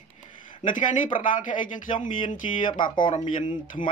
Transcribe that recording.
នៅថ្ងៃនេះប្រដាល់ KH យើងខ្ញុំមានជាបាទព័ត៌មានថ្មី។